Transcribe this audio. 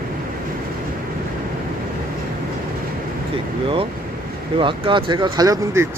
이렇게 있고요. 그리고 아까 제가 가려던 데.